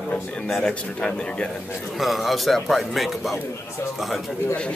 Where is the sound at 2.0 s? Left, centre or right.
Centre.